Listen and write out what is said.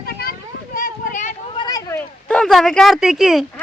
तुमचा मी काढते की.